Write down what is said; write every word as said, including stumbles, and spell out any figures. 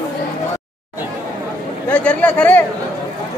జరగలే.